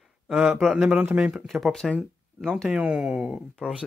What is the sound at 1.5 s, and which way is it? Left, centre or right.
Speech, centre.